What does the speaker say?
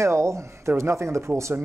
Nil, there was nothing in the pool, so